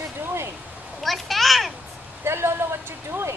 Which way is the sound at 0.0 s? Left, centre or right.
Right.